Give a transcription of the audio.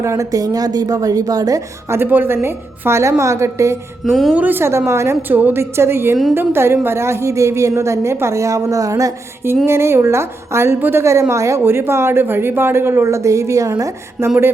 തേങ്ങാദീപ വഴിപാട്. അതുപോലെ തന്നെ ഫലമാകട്ടെ 100% ചോദിച്ചത് എന്തും തരും വരാഹി ദേവി എന്ന് തന്നെ പറയാവുന്നതാണ്. ഇങ്ങനെയുള്ള അത്ഭുതകരമായ ഒരുപാട് വഴിപാടുകളുള്ള ദേവിയാണ് നമ്മുടെ.